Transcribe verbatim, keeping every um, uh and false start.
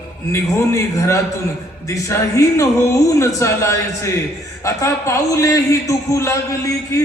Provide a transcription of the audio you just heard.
निघोनी घरातून दिशाहीन होऊन चालायचे. आता पाऊलेही दुखू लागली की.